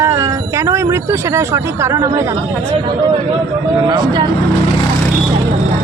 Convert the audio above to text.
কেন এই মৃত্যু সেটা সঠিক কারণ আমরা জানতে পারছি না। নাম?